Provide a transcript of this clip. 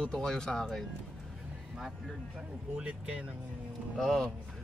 Tuto kayo sa akin. Matlord pa. Ulit kayo ng Oo.